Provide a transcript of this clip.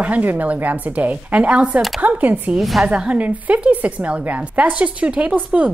100 milligrams a day. An ounce of pumpkin seeds has 156 milligrams. That's just 2 tablespoons.